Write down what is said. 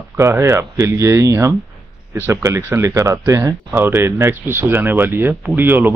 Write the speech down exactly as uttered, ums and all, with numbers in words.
आपका है, आपके लिए ही हम ये सब कलेक्शन लेकर आते हैं। और ये नेक्स्ट पीस हो जाने वाली है पूरी ऑल।